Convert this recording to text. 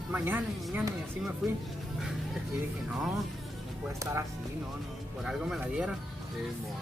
Mañana y mañana, y así me fui. Y dije, no, no puede estar así, no, no, por algo me la dieron. Sí,